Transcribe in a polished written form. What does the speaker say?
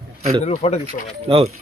Photo తీసుకో.